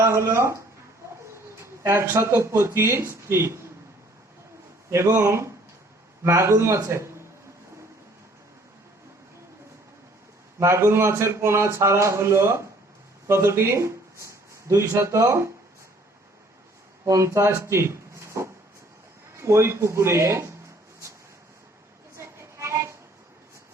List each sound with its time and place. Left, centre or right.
0.0 s speech: right
1.6 s speech: right
4.9 s speech: right
10.6 s speech: right
17.1 s speech: right
22.2 s music: right